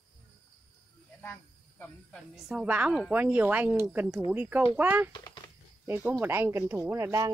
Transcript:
Sau bão mà có nhiều anh cần thủ đi câu quá. Đây có một anh cần thủ là đang.